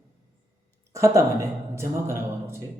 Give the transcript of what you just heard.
ખાતામાં એને જમા કરાવવાનું છે.